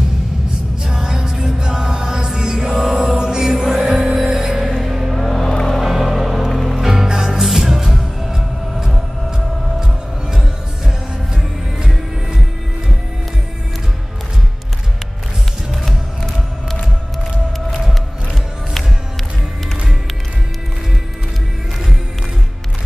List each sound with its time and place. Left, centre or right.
0.8 s music: centre
2.9 s music: right
5.1 s music: centre
5.8 s music: centre